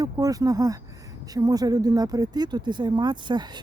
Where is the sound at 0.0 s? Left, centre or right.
Centre.